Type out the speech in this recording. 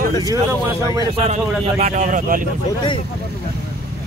Video त उहाँसँग मैले 5-6 वटा बाटो अवरोध।